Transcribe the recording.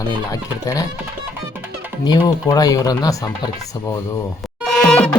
ಇಲ್ಲಿ ಹಾಕಿರ್ತೇನೆ. ನೀವು ಕೂಡ ಇವರನ್ನು ಸಂಪರ್ಕಿಸಬಹುದು.